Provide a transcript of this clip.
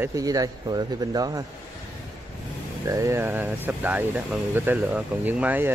Để phía dưới đây hoặc là phía bên đó ha, để sắp đại gì đó mọi người có thể lựa. Còn những máy.